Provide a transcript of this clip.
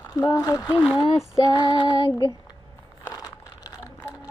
Bakit binasag?